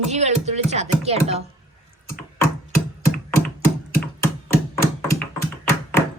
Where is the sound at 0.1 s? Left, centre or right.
Centre.